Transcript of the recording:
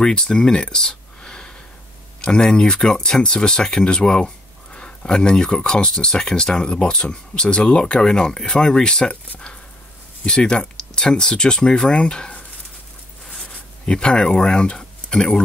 Reads the minutes, and then you've got tenths of a second as well, and then you've got constant seconds down at the bottom. So there's a lot going on. If I reset, you see that tenths have just moved around. You power it all round and it all